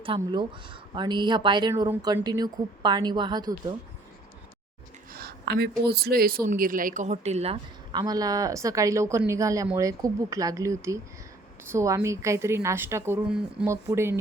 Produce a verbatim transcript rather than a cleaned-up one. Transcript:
थांबलो आणि ह्या पायऱ्यांवरून कंटिन्यू खूप पाणी वाहत होतं. आम्ही पोहोचलो आहे सोनगीरला एका हॉटेलला. आम्हाला सकाळी लवकर निघाल्यामुळे खूप भूक लागली होती, सो आम्ही काहीतरी नाश्ता करून मग पुढे.